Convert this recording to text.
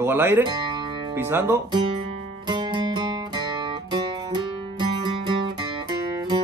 Al aire, pisando.